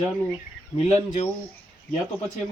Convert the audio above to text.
મિલન જેવું યા તો પછી.